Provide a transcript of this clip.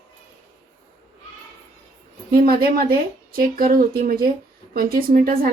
मी मध्ये मध्ये चेक करत होती, म्हणजे 25 मिनटं झाली.